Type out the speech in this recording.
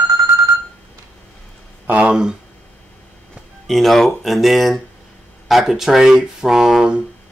You know, and then I could trade from